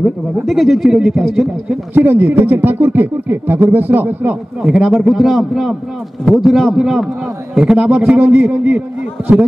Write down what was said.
দেখেছেন চিরঞ্জিত আসছেন, চিরঞ্জিত দেখছেন ঠাকুরকে, ঠাকুর বেসরা, এখানে আবার বুধরাম, বুধরাম, এখানে আবার চিরঞ্জিত।